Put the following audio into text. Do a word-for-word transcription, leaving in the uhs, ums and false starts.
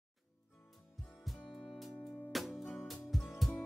(no speech)